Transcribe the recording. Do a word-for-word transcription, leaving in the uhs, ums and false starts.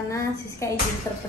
Karena Siska izin.